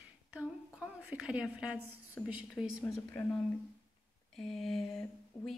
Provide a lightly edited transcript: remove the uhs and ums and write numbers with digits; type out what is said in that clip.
Então, como ficaria a frase se substituíssemos o pronome we?